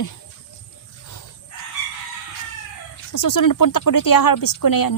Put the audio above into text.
Sa susunod na punta ko dito, i-harvest ko na yan.